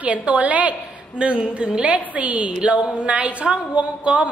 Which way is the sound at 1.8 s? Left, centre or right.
Right.